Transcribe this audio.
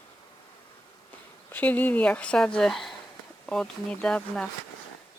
Przy liliach sadzę od niedawna.